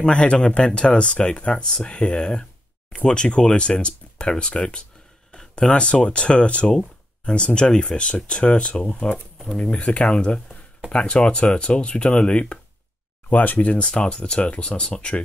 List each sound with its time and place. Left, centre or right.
0.0 s speech: left
6.7 s a sound: centre
7.3 s speech: left
13.3 s speech: left
13.7 s speech: left